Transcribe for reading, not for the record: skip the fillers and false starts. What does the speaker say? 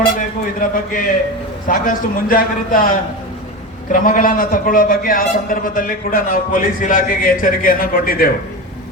ಬೇಕು. ಇದರ ಬಗ್ಗೆ ಸಾಕಷ್ಟು ಮುಂಜಾಗ್ರತಾ ಕ್ರಮಗಳನ್ನು ತಗೊಳ್ಳುವ ಬಗ್ಗೆ ಆ ಸಂದರ್ಭದಲ್ಲಿ ಕೂಡ ನಾವು ಪೊಲೀಸ್ ಇಲಾಖೆಗೆ ಎಚ್ಚರಿಕೆಯನ್ನು ಕೊಟ್ಟಿದ್ದೆವು.